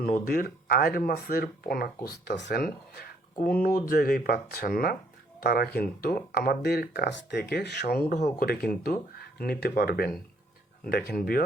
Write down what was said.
নদীর আইড় মাছের পোনা খুঁজতেছেন, কোনো জায়গায় পাচ্ছেন না, তারা কিন্তু আমাদের কাছ থেকে সংগ্রহ করে কিন্তু নিতে পারবেন। দেখেন।